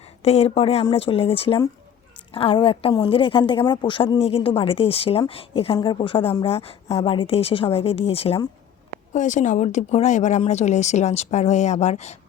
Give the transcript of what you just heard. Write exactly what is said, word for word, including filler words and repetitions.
তো এরপরে আমরা চলে গেছিলাম আরও একটা মন্দির। এখান থেকে আমরা প্রসাদ নিয়ে কিন্তু বাড়িতে এসেছিলাম। এখানকার প্রসাদ আমরা বাড়িতে এসে সবাইকে দিয়েছিলাম। হয়েছে নবদ্বীপ ঘোরা। এবার আমরা চলে এসেছি লঞ্চ পার হয়ে আবার।